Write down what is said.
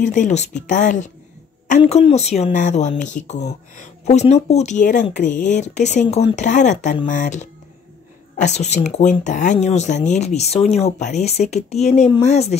Del hospital han conmocionado a México, pues no pudieran creer que se encontrara tan mal. A sus 50 años, Daniel Bisogno parece que tiene más de